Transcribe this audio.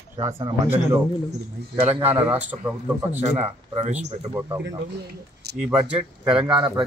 శాసన మండలిలో తెలంగాణ రాష్ట్ర ప్రభుత్వం పక్షాన ప్రవేశపెట్టబోతా ఉన్నాం. ఈ బడ్జెట్ తెలంగాణ ప్రజ.